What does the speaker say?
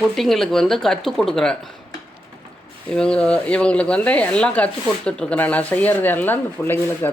குட்டிங்களுக்கு வந்து கற்றுக் கொடுக்குறேன். இவங்களுக்கு வந்து எல்லாம் கற்றுக் கொடுத்துட்ருக்குறேன். நான் செய்கிறது எல்லாம் இந்த பிள்ளைங்களுக்கு.